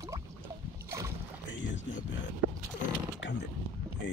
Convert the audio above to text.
He is not bad. All right, come here.